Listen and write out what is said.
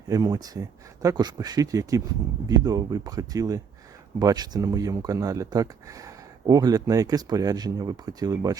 Емоції. Також пишіть, які б відео ви б хотіли бачити на моєму каналі. Так, огляд на яке спорядження ви б хотіли бачити.